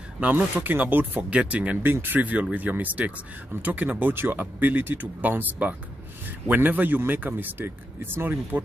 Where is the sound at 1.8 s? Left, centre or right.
Right.